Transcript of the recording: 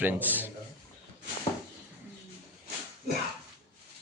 Friends.